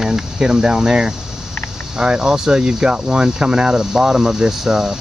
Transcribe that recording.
And hit them down there. All right, also you've got one coming out of the bottom of this